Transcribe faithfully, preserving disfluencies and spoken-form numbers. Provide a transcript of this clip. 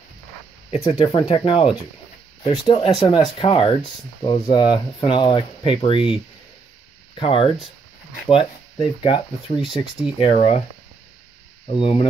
It's a different technology. There's still S M S cards, those uh, phenolic papery cards, but they've got the three sixty era aluminum.